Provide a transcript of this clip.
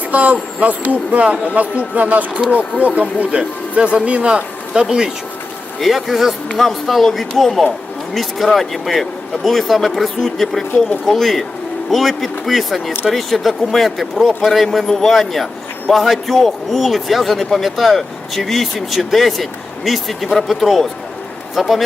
Став наступна наш кроком буде, це заміна табличок. І як вже нам стало відомо, в міськраді ми були саме присутні при тому, коли були підписані історичні документи про перейменування багатьох вулиць, я вже не пам'ятаю, чи 8, чи 10 в місті Дніпропетровська.